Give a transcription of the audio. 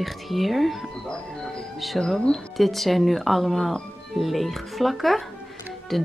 Ligt hier. Zo. Dit zijn nu allemaal lege vlakken. De